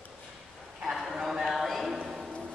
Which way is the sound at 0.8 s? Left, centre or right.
Centre.